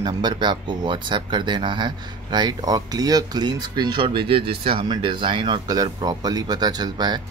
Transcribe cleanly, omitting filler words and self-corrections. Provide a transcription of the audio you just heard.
Number पे आपको WhatsApp कर देना है, राइट। और clear clean screenshot भेजिए जिससे हमें डिज़ाइन और कलर प्रॉपरली पता चल पाए।